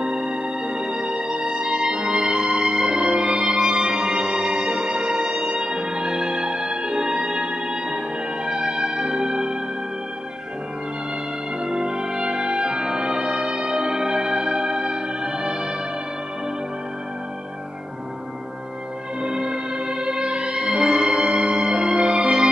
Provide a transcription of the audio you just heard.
(no speech)